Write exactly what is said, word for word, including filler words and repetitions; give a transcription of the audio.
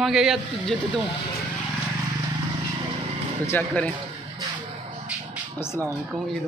गए या जित तू तो चेक करें। अस्सलाम वालेकुम, ईद।